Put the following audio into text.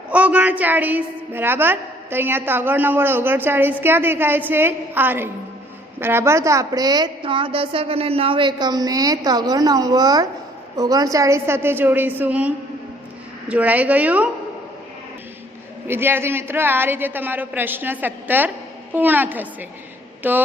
39, બરાબર? તો અહીંયા તગડ નવળ 39 ક્યાં દેખાય છે? આ રહ્યું, બરાબર? તો આપણે 3 દશક અને 9 એકમને તગડ નવળ 39 સાથે જોડીશું. જોડાઈ ગયું? વિદ્યાર્થી મિત્રો, આ રીતે તમારો પ્રશ્ન 17 પૂર્ણ થશે. તો.